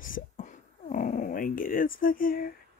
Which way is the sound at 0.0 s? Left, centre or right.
Left.